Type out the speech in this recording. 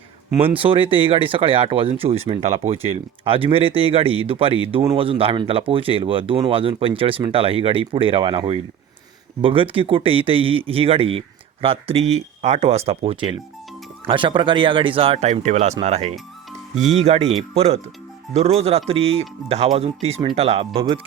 मंदसौर येथे ही गाडी सकाळी 8 वाजून 24 मिनिटाला पोहोचेल. अजमेर येथे ही गाडी दुपारी 2 वाजून 10 मिनिटाला पोहोचेल व 2 वाजून 45 मिनिटाला ही गाडी पुढे रवाना होईल. भगत की कोठी इथे ही गाडी रात्री 8 वाजता पोहोचेल. अशा प्रकारे या गाडीचा टाईम टेबल असणार आहे. ही गाडी परत दररोज रात्री 10 वाजून 30 मिनिटाला भगत.